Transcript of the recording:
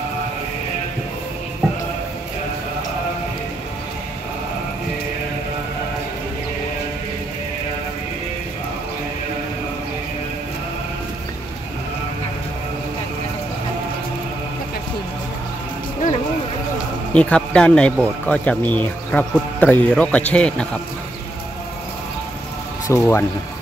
นี่ครับด้านในโบสถ์ก็จะมีพระพุทธตรีโลกเชษฐ์นะครับ ส่วน